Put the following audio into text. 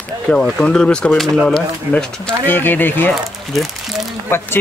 क्या बात, 20 रुपीज़ का भी मिलने वाला है। नेक्स्ट एक ये देखिए जी। 25।